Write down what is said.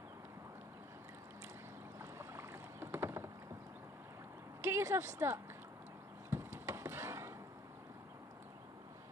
Get yourself stuck.